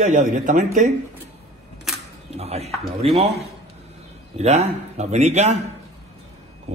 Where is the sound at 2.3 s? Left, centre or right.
Right.